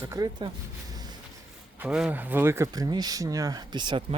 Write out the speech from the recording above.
Закрите. Але велике приміщення, 50 метрів.